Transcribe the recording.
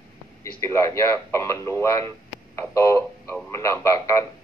istilahnya pemenuhan atau menambahkan.